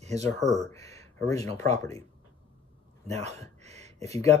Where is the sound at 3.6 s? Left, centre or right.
Right.